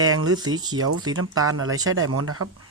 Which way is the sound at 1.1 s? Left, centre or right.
Right.